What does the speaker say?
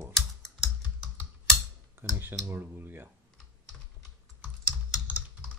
Connection word भूल गया।